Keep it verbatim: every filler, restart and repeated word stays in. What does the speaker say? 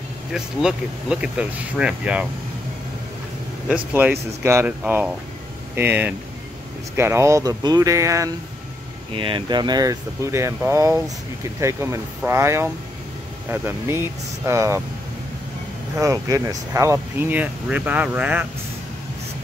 Just look at look at those shrimp, y'all. This place has got it all. And it's got all the boudin, and down there is the boudin balls. You can take them and fry them. Uh, the meats, uh, oh goodness, jalapeno ribeye wraps.